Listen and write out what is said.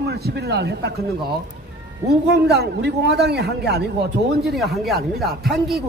3월 10일 날 했다 컸는 거 우공당 우리 공화당이 한 게 아니고 조원진이가 한 게 아닙니다. 탄기구.